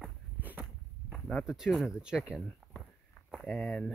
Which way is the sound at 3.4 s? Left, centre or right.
Centre.